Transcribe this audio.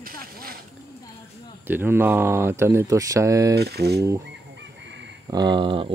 Ces hnub no coj nej tuaj saib kuv.